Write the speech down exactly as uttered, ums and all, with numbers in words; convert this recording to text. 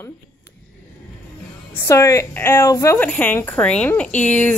So our velvet hand cream is